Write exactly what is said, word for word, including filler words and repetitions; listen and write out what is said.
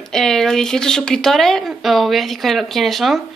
Eh, los dieciocho suscriptores, os voy a decir quiénes son.